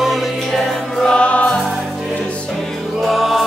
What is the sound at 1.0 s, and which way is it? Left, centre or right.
Music, centre.